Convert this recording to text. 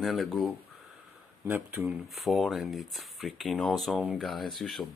Elegoo Neptune 4, and it's freaking awesome, guys. You should